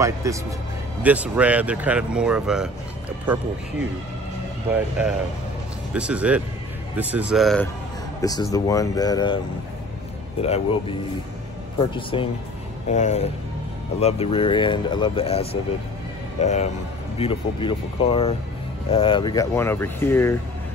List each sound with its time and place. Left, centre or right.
0.0 s a man's voice: centre
4.7 s speech: centre
10.4 s speech: centre